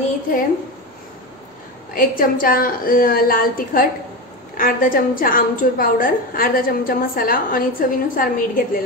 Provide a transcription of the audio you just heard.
इथे 1 चमचा लाल तिखट, अर्धा चमचा आमचूर पावडर, अर्धा चमचा मसाला आणि चवीनुसार मीठ घेतलेला.